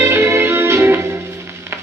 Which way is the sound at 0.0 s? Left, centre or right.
Right.